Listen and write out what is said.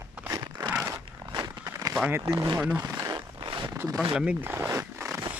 Pangit din yung ano, sobrang lamig.